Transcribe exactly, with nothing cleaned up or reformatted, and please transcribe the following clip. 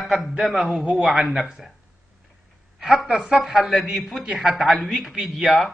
قدمه هو عن نفسه. حتى الصفحة الذي فتحت على الويكيبيديا.